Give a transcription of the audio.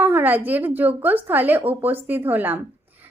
মহারাজের যজ্ঞস্থলে উপস্থিত হলাম।